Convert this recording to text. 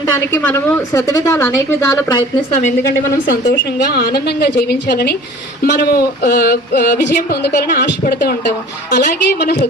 ఉండటానికి మనము శతవిధాలు అనేక విధాలు ప్రయత్నిస్తాం. ఎందుకంటే మనం సంతోషంగా ఆనందంగా జీవించాలని, మనము విజయం పొందుకోవాలని ఆశపడుతూ ఉంటాము. అలాగే మన